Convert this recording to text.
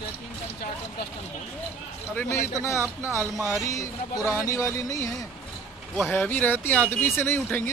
3 ton 4 ton 10 ton हो। अरे नहीं, इतना अपना अलमारी पुरानी वाली नहीं है, वो हैवी रहती है, आदमी से नहीं उठेंगी।